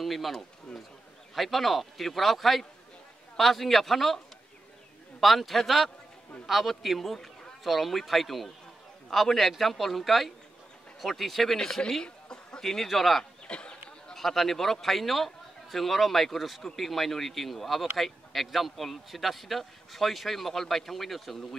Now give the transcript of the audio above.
Wngwi mano. Hai phano Tripura o khai pass wngya phano ban thejak abo timbu choromwi phai tongo. Aboni example hwnkhe 47 ni simi tini jora phatani borok phaino chwng oro microscopic minority wngo. Abo khai example sida sida soi soi mokol baithang baino chwng nugwi.